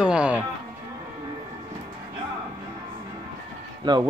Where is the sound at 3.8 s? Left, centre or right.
Centre.